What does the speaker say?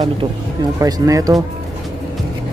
Ano to? Yung price na ito.